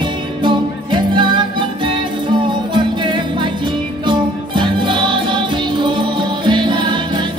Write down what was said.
Está contento porque Pachito. Santo Domingo de la.